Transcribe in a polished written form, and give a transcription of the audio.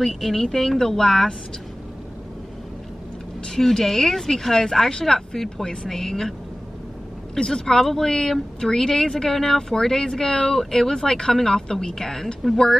Anything the last 2 days because I actually got food poisoning. This was probably 3 days ago now, 4 days ago. It was like coming off the weekend. Worse.